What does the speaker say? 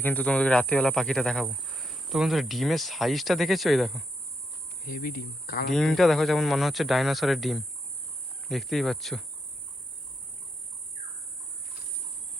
কিন্তু তোমাদেরকে রাত্রিবেলা পাখিটা দেখাবো। তো বন্ধুরা, ডিমের সাইজটা দেখেছো? এই দেখো, হেভি ডিম। ডিমটা দেখো, যেমন মনে হচ্ছে ডাইনোসরের ডিম, দেখতেই পাচ্ছ।